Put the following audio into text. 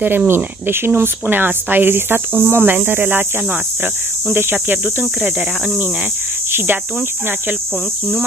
În mine. Deși nu-mi spune asta, a existat un moment în relația noastră unde și-a pierdut încrederea în mine și de atunci, din acel punct, nu